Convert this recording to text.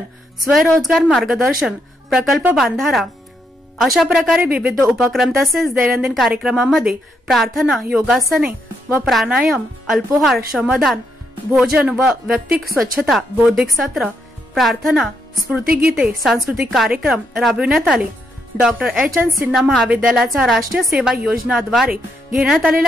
स्वयंरोजगार मार्गदर्शन, प्रकल्प बांधारा अशा प्रकारे विविध उपक्रम तसेच दैनंदिन कार्यक्रमामध्ये प्रार्थना, योगासने व प्राणायाम, अल्पोहार, श्रमदान, भोजन व वैयक्तिक स्वच्छता, बौद्धिक सत्र, प्रार्थना, स्मृतिगीते, सांस्कृतिक कार्यक्रम राबविण्यात आले. Doctor HN Sinha महाविद्यालयाचा राष्ट्रीय सेवा योजनाद्वारे घेण्यात आलेल्या.